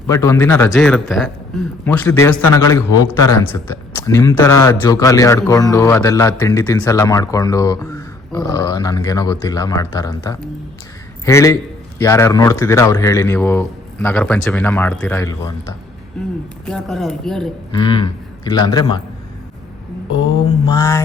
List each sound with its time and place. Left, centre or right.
0.1 s a man's voice: centre
16.2 s speech: centre
17.7 s speech: centre
20.7 s a man's voice: centre